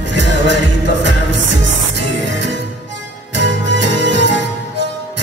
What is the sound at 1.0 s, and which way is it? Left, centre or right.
Music, right.